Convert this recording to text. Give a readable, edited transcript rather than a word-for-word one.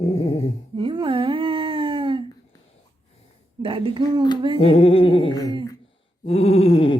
মা, দাদুকে মুখ ভেঙেছে।